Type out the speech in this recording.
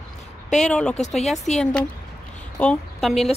Pero lo que estoy haciendo, oh, también les